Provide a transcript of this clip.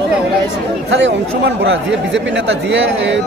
sir, এই অংশুমান বৰা যিয়ে BJP নেতা, যিয়ে এই